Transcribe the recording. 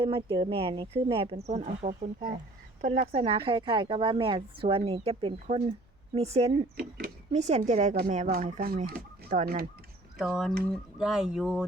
มาเจอแม่นี่คือแม่เป็นคนเอาขอบคุณค่ะเพิ่นลักษณะคล้ายๆกับว่าแม่สวนนี่จะเป็นคนมีเซนส์ มีเซนส์จะไดก็แม่เว้าให้ฟังแหน่ตอนนั้น ตอนยายอยู่